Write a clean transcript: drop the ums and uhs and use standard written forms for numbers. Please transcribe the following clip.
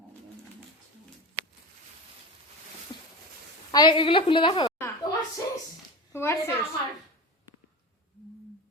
আরে এগুলো খুলে দেখো। তোমার শেষ। তোমার শেষ। আমার।